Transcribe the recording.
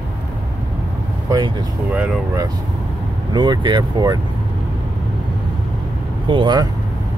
Plane just flew right over us. Newark Airport. Cool, huh?